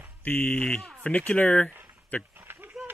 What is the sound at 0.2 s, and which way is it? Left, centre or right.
Speech, left.